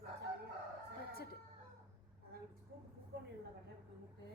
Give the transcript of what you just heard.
வச்சுட்டு. அதை கூட்டு பூக்கணும் இல்லை.